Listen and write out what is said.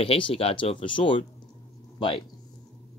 Heisei Godzilla for short, like.